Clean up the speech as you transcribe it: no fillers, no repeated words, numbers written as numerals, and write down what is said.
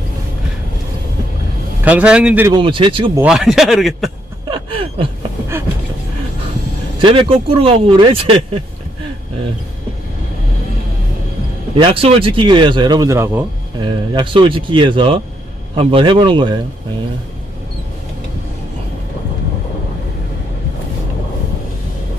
강사 형님들이 보면 쟤 지금 뭐하냐 그러겠다. 쟤 왜 거꾸로 가고 그래 쟤. 예. 약속을 지키기 위해서 여러분들하고, 예, 약속을 지키기 위해서 한번 해보는 거예요. 예.